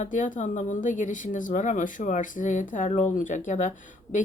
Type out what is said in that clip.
Maddiyat anlamında girişiniz var ama şu var, size yeterli olmayacak ya da.